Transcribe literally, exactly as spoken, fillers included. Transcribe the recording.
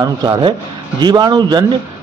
अनुसार है, जीवाणुजन्य।